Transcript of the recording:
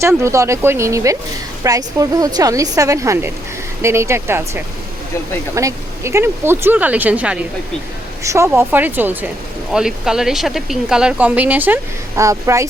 চান দ্রুত অর্ডার করে নিয়ে নেবেন। প্রাইস পড়বে হচ্ছে অনলি 700। দেন এইটা একটা আছে, মানে এখানে প্রচুর কালেকশন শাড়ির, সব অফারে চলছে। অলিভ কালারের সাথে pink colour combination, price.